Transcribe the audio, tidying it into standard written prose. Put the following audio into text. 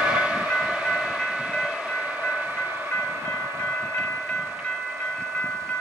(no speech)